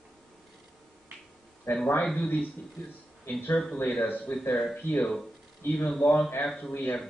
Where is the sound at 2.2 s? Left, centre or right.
Left.